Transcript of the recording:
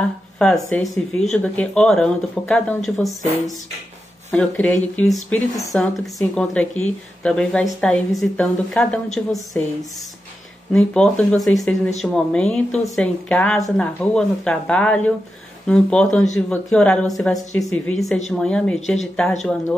Fazer esse vídeo do que orando por cada um de vocês. Eu creio que o Espírito Santo que se encontra aqui também vai estar aí visitando cada um de vocês. Não importa onde você esteja neste momento, se é em casa, na rua, no trabalho, não importa que horário você vai assistir esse vídeo, se é de manhã, meio-dia, de tarde ou à noite.